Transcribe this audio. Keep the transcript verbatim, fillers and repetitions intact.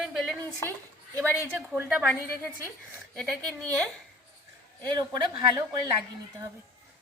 আমি বেলে নিয়েছি। এবার এই যে ঘোলটা বানিয়ে রেখেছি, এটাকে নিয়ে এর ওপরে ভালো করে লাগিয়ে নিতে হবে।